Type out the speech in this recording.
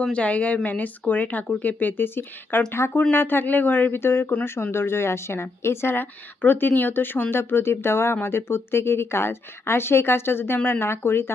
জায়গায় ম্যানেজ করে ঠাকুরকে পেতেছি, কারণ ঠাকুর না থাকলে ঘরের ভিতরে কোনো সৌন্দর্যই আসে না। এছাড়া প্রতিনিয়ত সন্ধ্যা প্রদীপ দেওয়া আমাদের প্রত্যেকেরই কাজ, আর সেই কাজটা যদি আমরা না করি।